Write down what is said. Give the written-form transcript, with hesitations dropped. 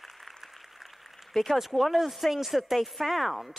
Because one of the things that they found